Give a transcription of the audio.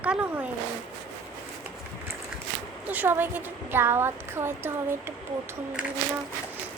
হয়নি। তো সবাইকে একটু দাওয়াত খাওয়াইতে হবে, একটু প্রথম দিন না।